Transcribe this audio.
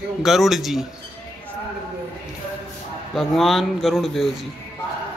गरुड़ जी, भगवान गरुड़ देव जी।